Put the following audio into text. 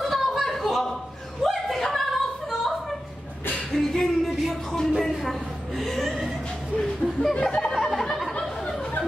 ضوافركم، وانت كمان قص ضوافرك. الجن بيدخل منها.